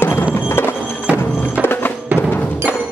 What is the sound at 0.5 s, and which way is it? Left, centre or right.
Music, left.